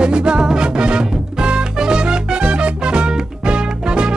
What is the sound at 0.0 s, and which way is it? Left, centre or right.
Music, right.